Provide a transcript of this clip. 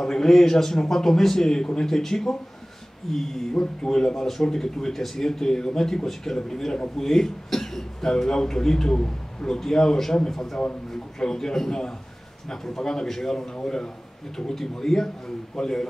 Arreglé ya hace unos cuantos meses con este chico y bueno, tuve la mala suerte que tuve este accidente doméstico, así que a la primera no pude ir. Estaba el auto listo, loteado ya, me faltaban redondear unas propagandas que llegaron ahora estos últimos días, al cual le agradezco.